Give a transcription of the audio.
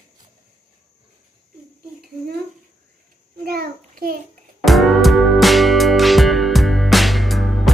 দাও কেক।